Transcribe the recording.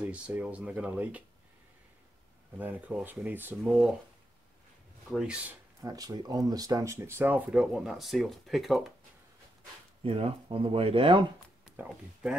These seals and they're going to leak. And then of course we need some more grease actually on the stanchion itself. We don't want that seal to pick up, you know, on the way down. That would be bad.